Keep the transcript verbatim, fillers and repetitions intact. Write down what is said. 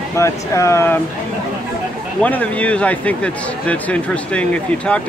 But um, one of the views I think that's that's interesting, if you talk to